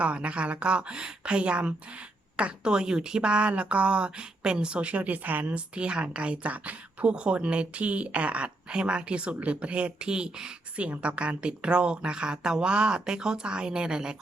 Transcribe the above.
ก่อนนะคะ แล้วก็พยายาม กักตัวอยู่ที่บ้านแล้วก็เป็น social distance ที่ห่างไกลจากผู้คนในที่แออัดให้มากที่สุดหรือประเทศที่เสี่ยงต่อการติดโรคนะคะ แต่ว่าเต้เข้าใจในหลาย ๆ